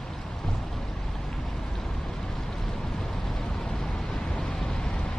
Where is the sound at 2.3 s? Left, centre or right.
Centre; by 5.1 s left.